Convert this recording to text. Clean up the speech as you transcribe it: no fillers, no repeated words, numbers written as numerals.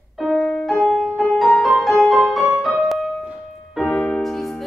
'Tis